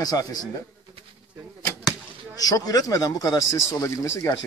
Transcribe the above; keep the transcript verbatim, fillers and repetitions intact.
Mesafesinde şok üretmeden bu kadar sessiz olabilmesi gerçekten.